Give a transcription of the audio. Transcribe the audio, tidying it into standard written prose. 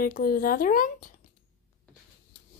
Glue the other end.